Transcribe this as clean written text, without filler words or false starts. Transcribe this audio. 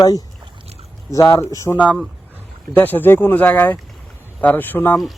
ভাই, যার সুনাম দেশে যে কোনো জায়গায় তার সুনাম।